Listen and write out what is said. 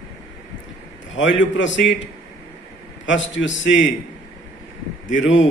How will you proceed? First you see the